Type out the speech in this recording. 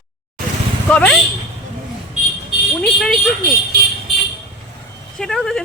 কবে? 19 তারিখ পিকনিক, সেটাও তো।